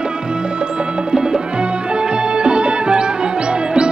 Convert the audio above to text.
(no speech)